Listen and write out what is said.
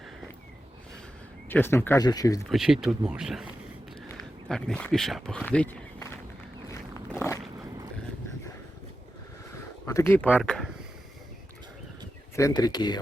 Чесно кажучи, відпочити тут можна. Так, не спіша походить. Отакий парк в центрі Києва.